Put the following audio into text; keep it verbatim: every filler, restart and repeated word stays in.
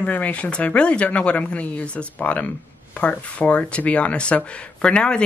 Information, so I really don't know what I'm gonna use this bottom part for, to be honest. So for now, I think